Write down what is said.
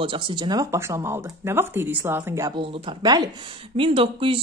Olacaq sizcə? Nə vaxt başlamalıdır? Nə vaxt idi islahatın qəbul olunduğu tarix? Bəli, 1900.